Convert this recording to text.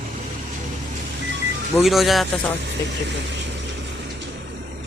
Bugün özel hayatta savaş tek.